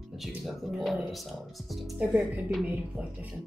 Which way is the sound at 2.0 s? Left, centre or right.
Centre.